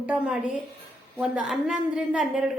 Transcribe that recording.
ಊಟ ಮಾಡಿ ಒಂದು 11ರಿಂದ 12.